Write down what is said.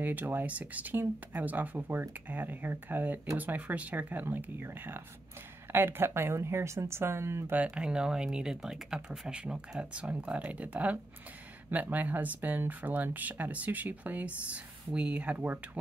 July 16th, I was off of work. I had a haircut. It was my first haircut in like a year and a half. I had cut my own hair since then, but I know I needed like a professional cut, so I'm glad I did that. Met my husband for lunch at a sushi place. We had worked